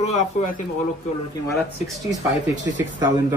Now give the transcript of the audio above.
आपको वैसे all okay वाला 65-66,000 का।